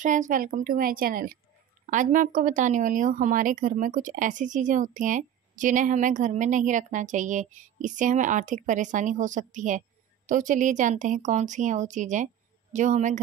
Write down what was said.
Friends, welcome to my channel. आज मैं आपको बताने वाली हूँ हमारे घर में कुछ ऐसी चीज़ें होती हैं जिन्हें हमें घर में नहीं रखना चाहिए, इससे हमें आर्थिक परेशानी हो सकती है। तो चलिए जानते हैं कौन सी हैं वो चीज़ें जो हमें।